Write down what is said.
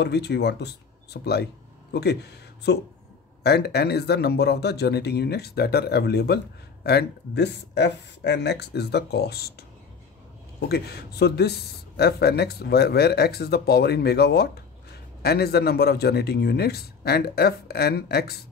Which we want to supply. Okay, so and n is the number of the generating units that are available, and this FNX is the cost. Okay, so this FNX, where X is the power in megawatt, N is the number of generating units, and FNX